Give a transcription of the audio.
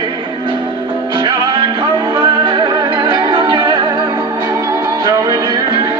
Shall I come back again? Tell me, dear.